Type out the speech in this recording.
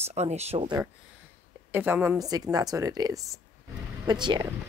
On his shoulder. If I'm not mistaken, that's what it is. But yeah.